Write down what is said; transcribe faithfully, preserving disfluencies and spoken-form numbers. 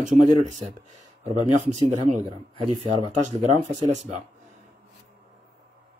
نتوما ديروا الحساب، أربعمية وخمسين درهم للغرام. هذه فيها أربعطاش غرام فاصلة سبعة.